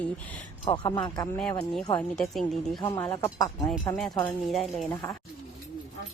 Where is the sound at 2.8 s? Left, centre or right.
Centre.